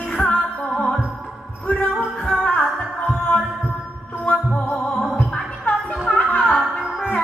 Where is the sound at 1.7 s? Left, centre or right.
Left.